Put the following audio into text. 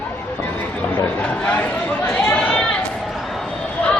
Lambat.